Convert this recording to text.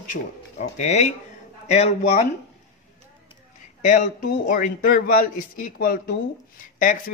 Okay? L1, L2 or interval is equal to x.